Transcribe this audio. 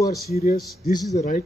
Are serious, this is the right.